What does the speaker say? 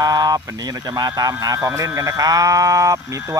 บวันนี้เราจะมาตามหาของเล่นกันนะครับ มีตัว